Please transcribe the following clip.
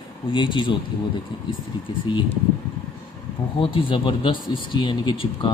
वो यही चीज़ होती है। वो देखें इस तरीके से, ये बहुत ही ज़बरदस्त इसकी यानी कि चिपका।